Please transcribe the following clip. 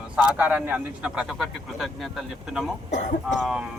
సహకారాన్ని అందించిన ప్రతి ఒక్కరికి కృతజ్ఞతలు చెప్తున్నాము.